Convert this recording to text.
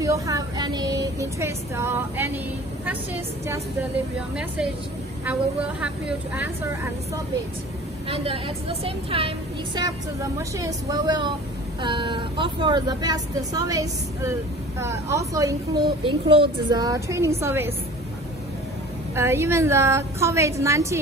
You have any interest or any questions, just leave your message and we will help you to answer and solve it. And at the same time, except the machines, we will offer the best service, also include the training service. Even the COVID-19.